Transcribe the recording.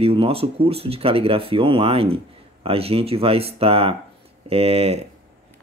O nosso curso de caligrafia online, a gente vai estar